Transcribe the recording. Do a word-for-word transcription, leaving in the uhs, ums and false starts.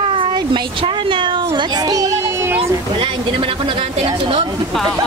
My channel. Let's eat! Wala, hindi naman ako nag-aantay ng sunog.